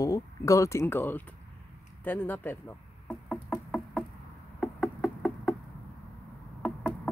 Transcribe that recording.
Gold in Gold. Ten na pewno.